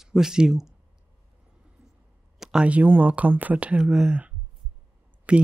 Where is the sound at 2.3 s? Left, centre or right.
Centre.